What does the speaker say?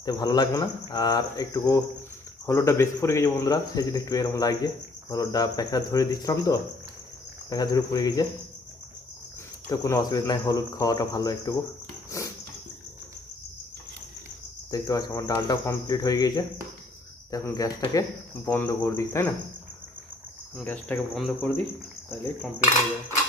তো ভালো লাগবে না। আর একটুকু হলুদটা বেশি পড়ে গেছে বন্ধুরা, সেই জন্য একটু এরকম লাগছে। হলুদটা প্যাকেট ধরে দিচ্ছিলাম তো, প্যাকেট ধরে পড়ে গেছে, তো কোনো অসুবিধা নাই, হলুদ খাওয়াটা ভালো একটুকু। দেখতে পাচ্ছি আমার ডালটাও কমপ্লিট হয়ে গিয়েছে। তো এখন গ্যাসটাকে বন্ধ করে দিই, তাই না? গ্যাসটাকে বন্ধ করে দিই, তাহলে কমপ্লিট হয়ে যাবে।